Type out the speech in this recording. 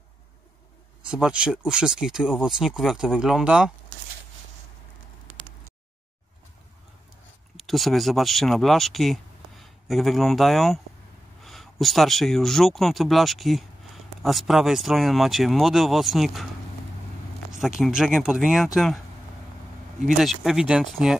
Zobaczcie u wszystkich tych owocników, jak to wygląda. Tu sobie zobaczcie na blaszki, jak wyglądają. U starszych już żółkną te blaszki, a z prawej strony macie młody owocnik z takim brzegiem podwiniętym i widać ewidentnie